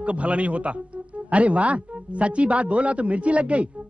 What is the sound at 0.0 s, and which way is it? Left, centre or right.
A man's voice, right.